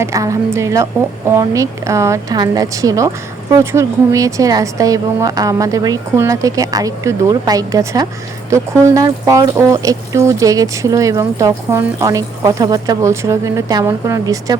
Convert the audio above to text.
আলহামদুলিল্লাহ ও অনেক ঠান্ডা ছিল, প্রচুর ঘুমিয়েছে রাস্তায়। এবং আমাদের বাড়ি খুলনা থেকে আরেকটু দূর পাইকগাছা। তো খুলনার পর ও একটু জেগেছিল এবং তখন অনেক কথাবার্তা বলছিল, কিন্তু তেমন কোনো ডিস্টার্ব।